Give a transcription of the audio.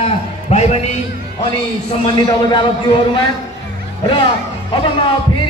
भाइ बहिनी अनि सम्बन्धित अभिभावकज्यूहरूमा। र अब म फेरि।